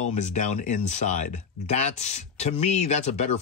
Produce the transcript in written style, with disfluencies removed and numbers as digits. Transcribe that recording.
Is down inside. That's, to me, that's a better